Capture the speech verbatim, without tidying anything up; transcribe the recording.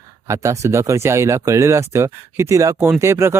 आता सुधाकरच्या आईला कळलेलं असतं की तिला कोणत्याही प्रकार.